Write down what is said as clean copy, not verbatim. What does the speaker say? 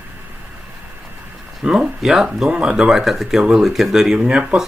Ну, я думаю, давайте таке велике дорівнює.